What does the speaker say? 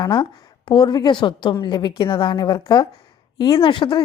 പൂർവിക സ്വത്തും ലഭിക്കുന്നതാണ് ഇവർക്ക്. ഈ നക്ഷത്ര.